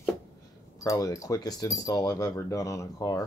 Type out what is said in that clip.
Probably the quickest install I've ever done on a car.